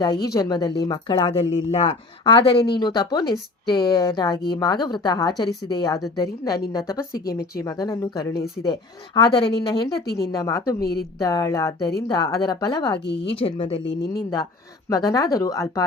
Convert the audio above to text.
ಈ ಜನ್ಮದಲ್ಲಿ ಮಕ್ಕಳಾಗಲಿಲ್ಲ. ಆದರೆ ನೀನು ತಪೋನಿಷ್ಠನಾಗಿ ಮಾಘವ್ರತ ಆಚರಿಸಿದೆಯಾದುದರಿಂದ ನಿನ್ನ ತಪಸ್ಸಿಗೆ ಮೆಚ್ಚಿ ಮಗನನ್ನು ಕರುಣಿಸಿದೆ. ಆದರೆ ನಿನ್ನ ಹೆಂಡತಿ ನಿನ್ನ ಮಾತು ಮೀರಿದ್ದಾಳಾದ್ದರಿಂದ ಅದರ ಫಲವಾಗಿ ಈ ಜನ್ಮದಲ್ಲಿ ನಿನ್ನಿಂದ ಮಗನಾದರೂ ಅಲ್ಪ.